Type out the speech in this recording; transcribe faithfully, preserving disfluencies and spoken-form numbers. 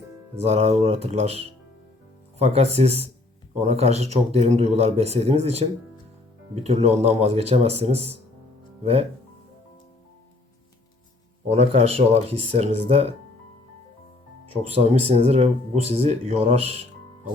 Zarara uğratırlar. Fakat siz ona karşı çok derin duygular beslediğiniz için bir türlü ondan vazgeçemezsiniz ve ona karşı olan hislerinizde çok samimisinizdir ve bu sizi yorar.